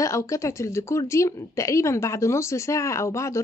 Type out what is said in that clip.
أو قطعة الديكور دي تقريبا بعد نص ساعة أو بعد.